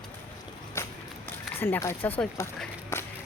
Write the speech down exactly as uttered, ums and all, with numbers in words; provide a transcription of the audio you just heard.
संध्याकाळचा स्वयंपाक.